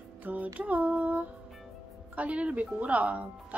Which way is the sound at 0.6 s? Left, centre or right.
Right.